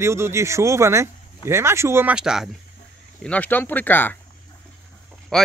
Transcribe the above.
Período de chuva, né? E vem mais chuva mais tarde. E nós estamos por cá.